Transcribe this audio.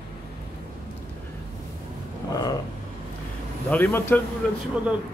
Da li imate, recimo, da